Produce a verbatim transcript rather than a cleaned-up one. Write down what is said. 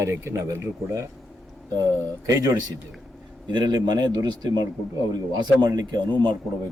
ಕಾರ್ಯಕ್ಕೆ ನಾವೆಲ್ಲರೂ ಕೂಡ ಆ, ಕೈ ಜೋಡಿಸಿದ್ದೇವೆ. ಇದರಲ್ಲಿ ಮನೆ ದುರಸ್ತಿ ಮಾಡಿಕೊಟ್ಟು ಅವರಿಗೆ ವಾಸ ಮಾಡಲಿಕ್ಕೆ ಅನುವು ಮಾಡಿಕೊಡಬೇಕು.